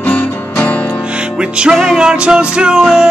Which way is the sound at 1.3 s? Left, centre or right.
Centre.